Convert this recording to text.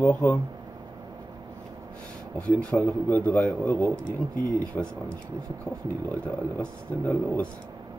Woche. Auf jeden Fall noch über 3 Euro. Irgendwie, ich weiß auch nicht, wie verkaufen die Leute alle? Was ist denn da los?